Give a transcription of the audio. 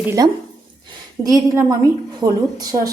দিয়ে দিলাম আমি হলুদ।